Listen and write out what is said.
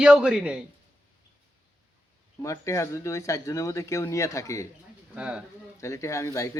বিয়েও করি নাই। তোমার টেহা যদি ওই চারজনের মধ্যে কেউ নিয়ে থাকে, হ্যাঁ, তাহলে টেহা আমি বাইক।